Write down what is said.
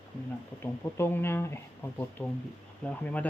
Kami nak potong-potongnya, eh potong-potong lah kami madah.